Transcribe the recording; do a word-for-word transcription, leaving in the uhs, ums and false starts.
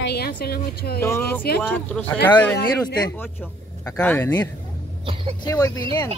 Ya son las ocho y dieciocho. Cuatro, seis, Acaba de venir usted. Ocho. Acaba de venir. Sí, voy viniendo.